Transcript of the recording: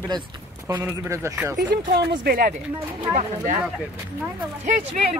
Biraz tonunuzu biraz aşağı. Bizim tonumuz belədir. Baxın da. Heç vermirəm.